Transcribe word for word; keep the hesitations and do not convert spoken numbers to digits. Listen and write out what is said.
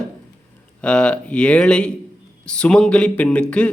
ஏழை சுமங்கலி பெண்ணுக்கு.